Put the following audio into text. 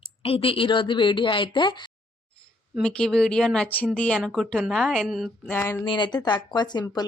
ఇది ఈరోజు వీడియో అయితే. మీకు ఈ వీడియో నచ్చింది అనుకుంటున్నా. నేనైతే తక్కువ సింపుల్.